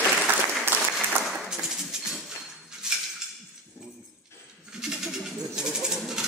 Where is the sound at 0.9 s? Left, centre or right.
Centre.